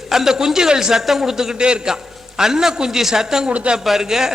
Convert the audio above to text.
அந்த குஞ்சுகள் சத்தம் கொடுத்துக்கிட்டே இருக்கான். அன்ன குஞ்சு சத்தம் கொடுத்தா பாருங்க.